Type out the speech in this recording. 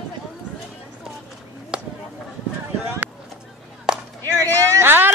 Here it is.